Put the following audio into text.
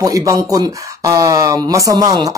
Ibang masamang